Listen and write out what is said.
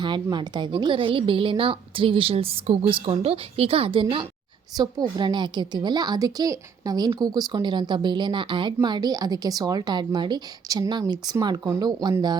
Add ಮಾಡ್ತಾಯಿದ್ದೀನಿ. ಕುಕ್ಕರಲ್ಲಿ ಬೇಳೆನ 3 ವಿಷಲ್ಸ್ ಕೂಗಿಸ್ಕೊಂಡು ಈಗ ಅದನ್ನು ಸೊಪ್ಪು ಒಗ್ಗರಣೆ ಹಾಕಿರ್ತೀವಲ್ಲ, ಅದಕ್ಕೆ ನಾವೇನು ಕೂಗಿಸ್ಕೊಂಡಿರೋಂಥ ಬೇಳೆನ ಆ್ಯಡ್ ಮಾಡಿ, ಅದಕ್ಕೆ ಸಾಲ್ಟ್ ಆ್ಯಡ್ ಮಾಡಿ ಚೆನ್ನಾಗಿ ಮಿಕ್ಸ್ ಮಾಡಿಕೊಂಡು ಒಂದು.